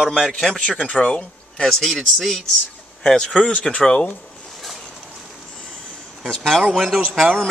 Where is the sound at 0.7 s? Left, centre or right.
Left.